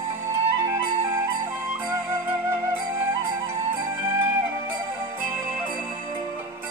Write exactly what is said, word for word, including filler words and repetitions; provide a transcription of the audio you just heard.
(no speech)